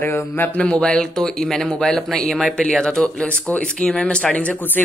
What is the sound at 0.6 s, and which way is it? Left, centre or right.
Speech, left.